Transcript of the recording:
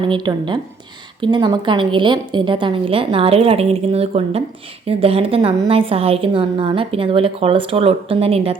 അടങ്ങിയിട്ടുണ്ട്. പിന്നെ നമുക്കാണെങ്കിൽ ഇതിൻ്റെ അകത്താണെങ്കിൽ നാരുകൾ അടങ്ങിയിരിക്കുന്നത് കൊണ്ട് ഇത് ദഹനത്തെ നന്നായി സഹായിക്കുന്ന ഒന്നാണ്. പിന്നെ അതുപോലെ കൊളസ്ട്രോൾ ഒട്ടും തന്നെ ഇതിൻ്റെ.